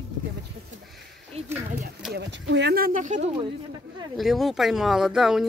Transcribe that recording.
Девочка сюда. Иди, моя девочка. Ой, она на ходу. Лилу поймала, да, у нее.